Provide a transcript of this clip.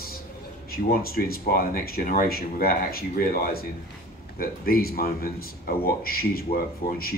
She wants to inspire the next generation without actually realising that these moments are what she's worked for and she's